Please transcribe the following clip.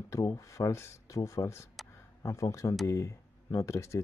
True, false, true, false, en fonction de notre state.